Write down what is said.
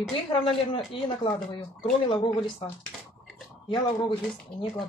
Грибы равномерно и накладываю, кроме лаврового листа. Я лавровый лист не кладу.